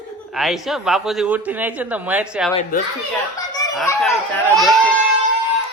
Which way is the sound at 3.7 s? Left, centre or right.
Centre.